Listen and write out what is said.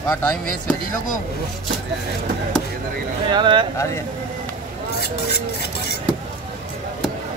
ආ time waste වැඩි ලොකෝ. ගෙදර ගිහලා. හරි.